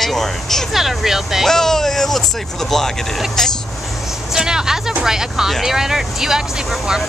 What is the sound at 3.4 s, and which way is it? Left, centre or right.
Speech, centre.